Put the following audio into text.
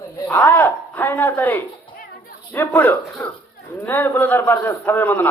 అయినా సరే ఇప్పుడు నేను కుల దర్బారు చేసే సమయమందున.